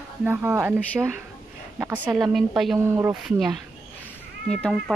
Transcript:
Naka ano siya, nakasalamin pa yung roof niya. Nitong